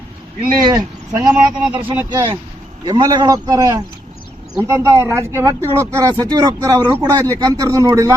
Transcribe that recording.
ಇಲ್ಲಿ ಸಂಗಮನಾಥನ ದರ್ಶನಕ್ಕೆ MLAಗಳು ಹೋಗ್ತಾರೆ, ಎಂತೆಂಥ ರಾಜಕೀಯ ವ್ಯಕ್ತಿಗಳು ಹೋಗ್ತಾರೆ, ಸಚಿವರು ಹೋಗ್ತಾರೆ, ಅವರು ಕೂಡ ಇಲ್ಲಿ ಕಣ್ತೆರೆದು ನೋಡಿಲ್ಲ.